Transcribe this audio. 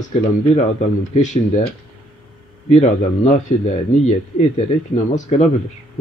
Kılan bir adamın peşinde bir adam nafile niyet ederek namaz kılabilir.